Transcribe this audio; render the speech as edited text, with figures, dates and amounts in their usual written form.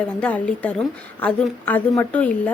வந்து அள்ளித்தரும். அது மட்டும் இல்லை.